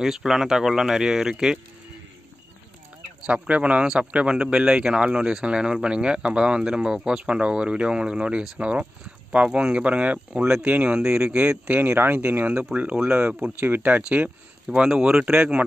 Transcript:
யூஸ்ஃபுல்லான தகவல்லாம் நிறைய இருக்குது. சப்ஸ்கிரைப் பண்ணாங்க சப்ஸ்கிரைப் பண்ணிட்டு bell icon all நோட்டிஃபிகேஷனில் எனபிள் பண்ணிங்க. அப்போ தான் வந்து நம்ம போஸ்ட் பண்ணுற ஒவ்வொரு வீடியோ உங்களுக்கு நோட்டிஃபிகேஷன் வரும். பார்ப்போம். இங்கே பாருங்கள், உள்ள தேனி வந்து இருக்குது. தேனி ராணி தேனி வந்து உள்ளே பிடிச்சி விட்டாச்சு. இப்போ வந்து ஒரு ட்ரேக்கு மட்டும்.